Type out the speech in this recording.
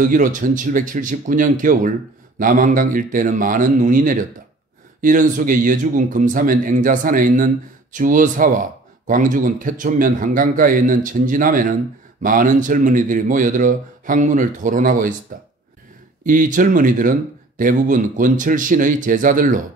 서기로 1779년 겨울 남한강 일대는 많은 눈이 내렸다. 이런 속에 여주군 금사면 앵자산에 있는 주어사와 광주군 태촌면 한강가에 있는 천진암에는 많은 젊은이들이 모여들어 학문을 토론하고 있었다. 이 젊은이들은 대부분 권철신의 제자들로